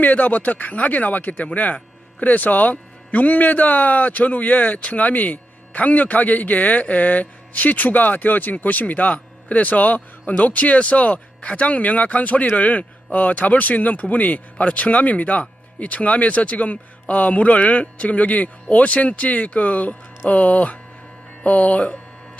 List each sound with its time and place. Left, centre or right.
0.0 s speech: left